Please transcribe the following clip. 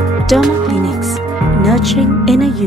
Derma Clinics, nurturing inner you.